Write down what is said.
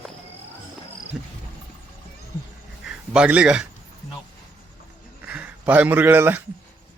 भागले का? नो. पाय मुरगळ्याला.